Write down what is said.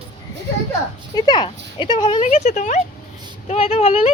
এটা এটা ভালো লেগেছে তোমার? তোমার এটা ভালো?